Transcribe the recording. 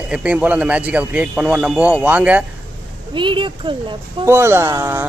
எப்பயும் போல் அந்த மேஜிக் அவ கிரியேட் பண்ணுவோம் நம்புவோம். வாங்க வீடியோக்குள்ள போலாம்.